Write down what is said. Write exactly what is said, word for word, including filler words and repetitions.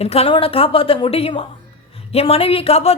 என் கணவனை காப்பாற்ற முடியுமா? என் மனைவியை காப்பாற்ற.